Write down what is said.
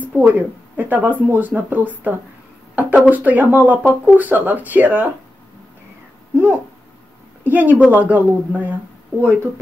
Спорю, это возможно просто от того, что я мало покушала вчера. Ну, я не была голодная. Ой, тут.